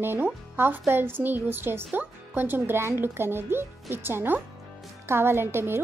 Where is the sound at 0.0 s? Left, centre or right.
Right.